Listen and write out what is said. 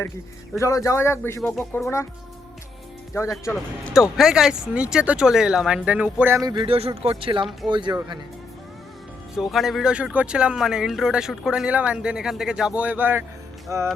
আর কি। তো চলো যাওয়া যাক, বেশি বক বক করবো না, যাওয়া যাক চলো। তো হে গাইস, নিচে তো চলে এলাম অ্যান্ড then উপরে আমি ভিডিও শ্যুট করছিলাম ওই যে ওখানে। তো ওখানে ভিডিও শ্যুট করছিলাম, মানে ইন্ট্রোটা শ্যুট করে নিলাম অ্যান্ড then এখান থেকে যাবো এবার।